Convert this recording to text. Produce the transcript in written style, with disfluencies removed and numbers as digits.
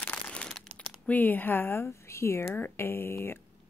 We have here a